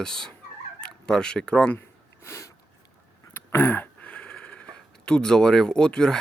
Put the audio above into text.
Перший кран. Тут заварив отвір.